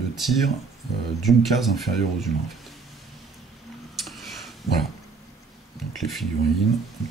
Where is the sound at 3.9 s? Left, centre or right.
Centre.